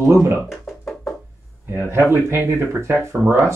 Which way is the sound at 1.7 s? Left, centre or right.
Right.